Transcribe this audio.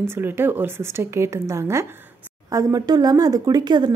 சொல்லிட்டு ஒரு சிஸ்டர் கேட்டிருந்தாங்க. அது மட்டும் இல்லாமல் அது குடிக்கிறதுனால.